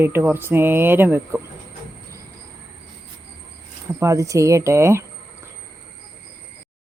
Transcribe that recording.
ഇട്ട് കുറച്ച് നേരം വെക്കും. അപ്പോൾ അത് ചെയ്യട്ടെ.